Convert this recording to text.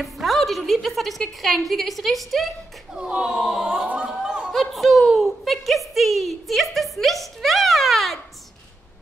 Frau, die du liebtest, hat dich gekränkt. Liege ich richtig? Oh. Hör zu, vergiss sie. Sie ist es nicht wert.